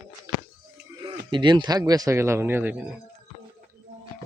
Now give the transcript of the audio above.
দিন থাকবে, বেচা গেলে আবার নিয়ে যাবি না।